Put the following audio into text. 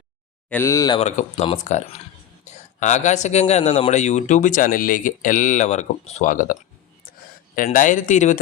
എല്ലാവർക്കും നമസ്കാരം. ആകാശഗംഗ എന്ന നമ്മുടെ യൂട്യൂബ് ചാനലിലേക്ക് എല്ലാവർക്കും സ്വാഗതം. 2024.